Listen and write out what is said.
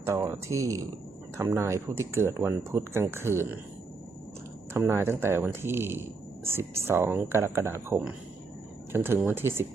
ต่อที่ทำนายผู้ที่เกิดวันพุธกลางคืน ทำนายตั้งแต่วันที่ 12 กรกฎาคม จนถึงวันที่